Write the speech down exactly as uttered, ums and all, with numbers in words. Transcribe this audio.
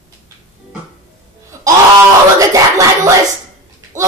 Oh, look at that Legolas!